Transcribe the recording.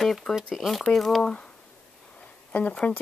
Tape with the ink label and the printing.